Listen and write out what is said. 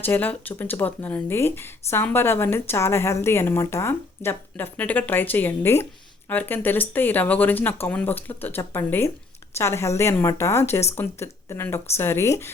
చేయాలో చూపించబోతున్నానండి. సాంబార్ రవ్వ అనేది చాలా హెల్తీ అనమాట. డెఫినెట్గా ట్రై చేయండి. ఎవరికైనా తెలిస్తే ఈ రవ్వ గురించి నాకు కామెంట్ బాక్స్లో చెప్పండి. చాలా హెల్తీ అనమాట. చేసుకుని తినండి ఒకసారి.